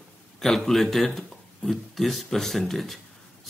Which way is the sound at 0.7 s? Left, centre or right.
Centre.